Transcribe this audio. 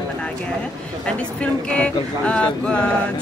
बनाया गया है। एंड इस फिल्म के।